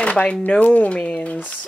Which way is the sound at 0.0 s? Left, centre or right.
Left.